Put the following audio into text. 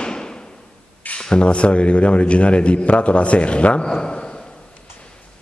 Anna Massaro, che ricordiamo originaria di Pratola Serra.